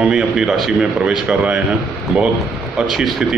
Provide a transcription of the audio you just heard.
अपनी राशि में प्रवेश कर रहे हैं। बहुत अच्छी स्थिति।